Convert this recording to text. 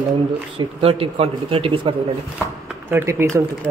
ಒಂದು sheet 30 quantity, 30 piece ಬರ್ತದೆ ನೋಡಿ, 30 ಪೀಸ್ ಉಂಟು.